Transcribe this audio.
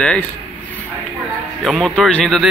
10. É o motorzinho da